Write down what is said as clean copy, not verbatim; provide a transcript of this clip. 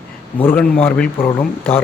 முருகன் மார்பில் புரளும் தார்.